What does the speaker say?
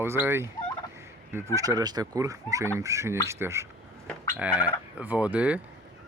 Pauzę i wypuszczę resztę kur. Muszę im przynieść też wody.